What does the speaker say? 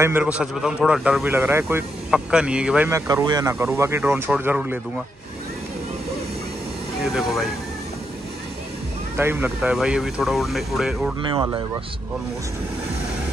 भाई मेरे को सच बताऊं थोड़ा डर भी लग रहा है, कोई पक्का नहीं है कि भाई मैं करूँ या ना करूँ। बाकी ड्रोन शॉट जरूर ले दूंगा। ये देखो भाई टाइम लगता है भाई, अभी थोड़ा उड़ने वाला है बस ऑलमोस्ट।